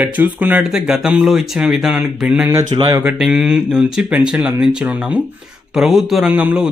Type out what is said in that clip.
ఇక్కడ చూసుకున్నట్టయితే గతంలో ఇచ్చిన విధానానికి భిన్నంగా జూలై 1 నుంచి పెన్షన్లు అందించనున్నాము. ప్రభుత్వ రంగంలో.